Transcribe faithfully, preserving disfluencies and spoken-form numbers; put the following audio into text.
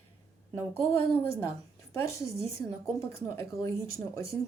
Наукова новизна. Вперше здійснено комплексну екологічну оцінку.